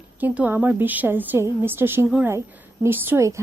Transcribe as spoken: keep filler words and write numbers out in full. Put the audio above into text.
কিন্তু আমার বিশ্বাস যে মিস্টার সিংহ রায় নিশ্চয় এখানে।